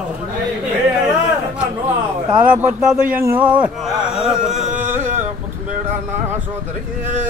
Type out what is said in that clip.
તારા પત્તા તો અહીંયા ન આવે. પથમેડાના સોધરી.